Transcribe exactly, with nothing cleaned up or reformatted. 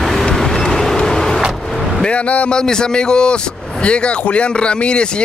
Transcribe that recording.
Vean nada más, mis amigos, llega Julián Ramírez y